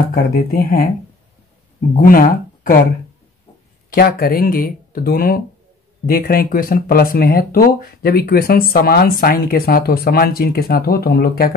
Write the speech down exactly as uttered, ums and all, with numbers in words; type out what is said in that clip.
कर देते हैं, गुणा कर क्या करेंगे तो दोनों देख रहे हैं इक्वेशन प्लस में है, तो जब इक्वेशन समान साइन के साथ हो, समान चिन्ह के साथ हो, तो हम लोग क्या।